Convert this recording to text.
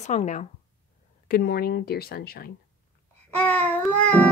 Song now. Good morning, dear sunshine.